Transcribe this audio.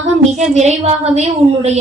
மிக விரைவாகவே உன்னுடைய